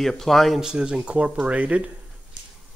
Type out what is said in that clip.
Appliances Incorporated.